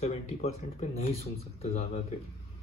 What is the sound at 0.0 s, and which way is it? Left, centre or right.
Speech, left.